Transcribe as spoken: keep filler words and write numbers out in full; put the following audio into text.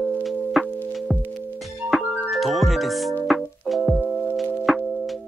東レです。